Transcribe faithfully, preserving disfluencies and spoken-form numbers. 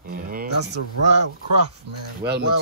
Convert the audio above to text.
Mm-hmm. That's the real craft, man. Well,